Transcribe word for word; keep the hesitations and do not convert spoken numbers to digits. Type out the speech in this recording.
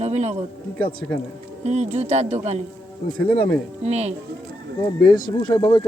নবীনগর। কি কাজ সেখানে? হুম, জুতার দোকানে। তুমি ছেলে না মেয়ে? মেয়ে। তোমার বেশভূষা ভাবে।